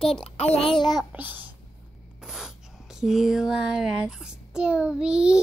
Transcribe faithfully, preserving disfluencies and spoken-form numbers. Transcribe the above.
Q R S.